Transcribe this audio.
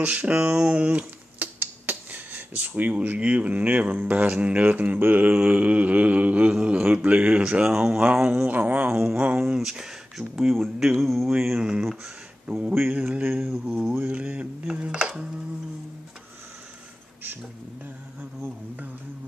Song. Yes, we was giving everybody nothing but blessings. We were doing the Willie Nelson.